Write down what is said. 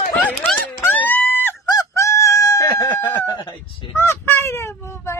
Ay, Ay,